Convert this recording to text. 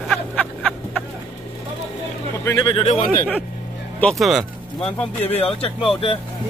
Put me in the video there one time. Talk to me. The man from DB, I'll check me out there.